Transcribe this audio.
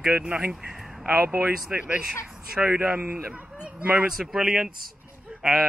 Good, and I think our boys, they showed moments of brilliance.